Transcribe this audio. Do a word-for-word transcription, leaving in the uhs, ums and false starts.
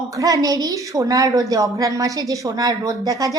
অঘ্রাণেরই সোনার রোদে, অঘ্রাণ মাসে যে সোনার রোদ দেখা যায়।